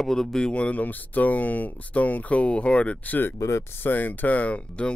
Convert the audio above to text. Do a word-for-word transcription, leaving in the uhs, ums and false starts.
To be one of them stone, stone cold hearted chick, but at the same time, them